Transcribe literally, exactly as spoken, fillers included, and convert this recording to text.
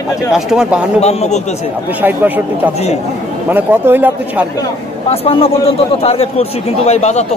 আচ্ছা, কাস্টমার বাহান্ন বাহান্ন বলতেছে। আপনি ষাট বাষট্টি চাচ্ছেন, মানে কত হইলে আপনি ছাড়বেন? পাঁচপান্ন পর্যন্ত তো টার্গেট করছি, কিন্তু ভাই বাজার তো।